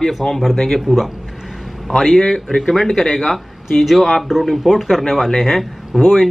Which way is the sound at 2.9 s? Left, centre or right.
Centre.